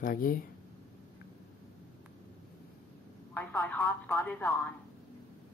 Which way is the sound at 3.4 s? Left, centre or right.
Centre.